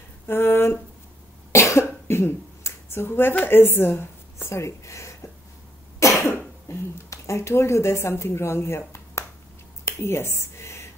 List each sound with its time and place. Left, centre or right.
0.3 s speech: left
1.5 s cough: left
2.0 s a sound: left
3.4 s a woman's voice: left
6.7 s a woman's voice: left
9.8 s a sound: left